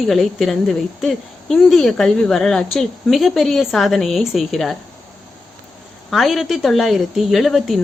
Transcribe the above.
திறந்து வைத்து இந்திய கல்வி வரலாற்றில் மிகப்பெரிய சாதனையை செய்கிறார். 1974.